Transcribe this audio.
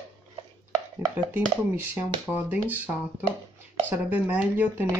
Nel frattempo mi si è un po' addensato, sarebbe meglio tenere.